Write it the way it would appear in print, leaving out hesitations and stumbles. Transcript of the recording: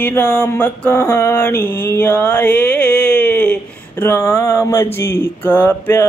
राम कहानी आहे, राम जी का प्यार।